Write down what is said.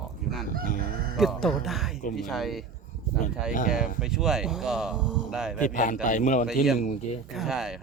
อยู่นั่น ติดต่อได้ ก็เหมือน พี่ชัยดาบชัยแกไปช่วยก็ได้แวะ ที่ผ่านไปเมื่อวันที่ เยี่ยม 1เมื่อกี้ ใช่